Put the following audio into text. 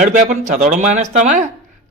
పేపర్ని చదవడం మానేస్తామా?